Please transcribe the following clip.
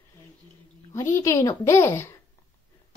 What are you doing up there?